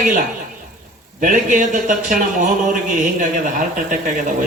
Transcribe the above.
ಆಗಿಲ್ಲ. ಬೆಳಗ್ಗೆ ಎದ್ದ ತಕ್ಷಣ ಮೋಹನ್ ಅವರಿಗೆ ಹಿಂಗಾಗ್ಯದ, ಹಾರ್ಟ್ ಅಟ್ಯಾಕ್ ಆಗ್ಯದ.